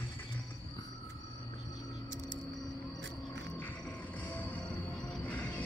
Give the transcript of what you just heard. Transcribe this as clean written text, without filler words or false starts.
(no speech)